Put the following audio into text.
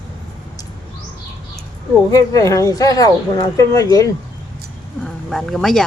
ลูกเฮ็ดไว้ให้แต่เช้าพุ่นน่ะจนว่าเย็น บ้านก็มาอยาก